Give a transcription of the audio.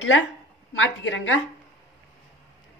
இல்லை மாற்றிக்கிறேங்க.